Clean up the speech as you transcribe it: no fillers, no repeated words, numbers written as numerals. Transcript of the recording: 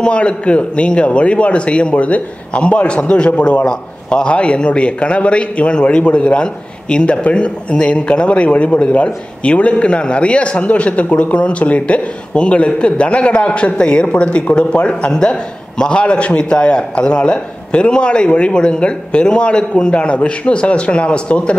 பெருமாளுக்கு நீங்கள் வழிபாடு செய்யும் பொழுது அம்பாள் சந்தோஷப்படுவாளாம். ஆஹா, என்னுடைய கணவரை இவன் வழிபடுகிறான், இந்த பெண் என் கணவரை வழிபடுகிறாள், இவளுக்கு நான் நிறைய சந்தோஷத்தை கொடுக்கணும்னு சொல்லிட்டு உங்களுக்கு தனகடாட்சத்தை ஏற்படுத்தி கொடுப்பாள் அந்த மகாலட்சுமி தாயார். அதனால பெருமாளை வழிபடுங்கள். பெருமாளுக்கு உண்டான விஷ்ணு சகஸ்ரநாம ஸ்தோத்திர.